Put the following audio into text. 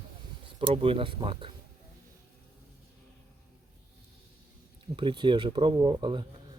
Спробую на смак. У принципі, я вже пробував, але.